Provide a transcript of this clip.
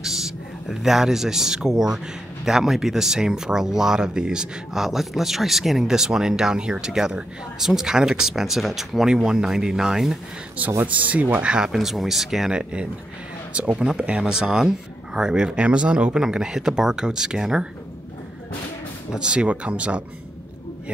That is a score. That might be the same for a lot of these. Let's try scanning this one in down here together. This one's kind of expensive at $21.99. So let's see what happens when we scan it in. Let's open up Amazon. All right, we have Amazon open. I'm going to hit the barcode scanner. Let's see what comes up.